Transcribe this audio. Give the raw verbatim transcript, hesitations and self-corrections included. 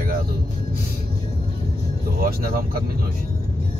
Do, do Rocha, nós vamos um bocado menos longe.